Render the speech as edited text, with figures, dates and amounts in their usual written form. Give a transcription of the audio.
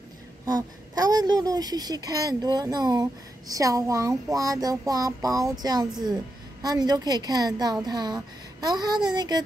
好，它会陆陆续续开很多那种小黄花的花苞这样子，然后你都可以看得到它。然后它的那个。